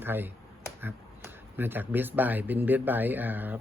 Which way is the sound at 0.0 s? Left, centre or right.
Centre.